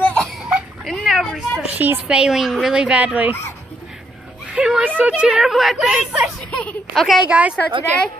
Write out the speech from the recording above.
It never stops. She's failing really badly. You were so terrible at this. Okay, guys, so today.